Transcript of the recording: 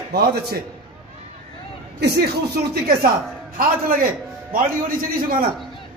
बहुत अच्छे। इसी खूबसूरती के साथ हाथ लगे, बॉडी को नीचे नहीं झुकाना।